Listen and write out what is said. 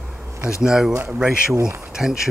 There's no racial tension.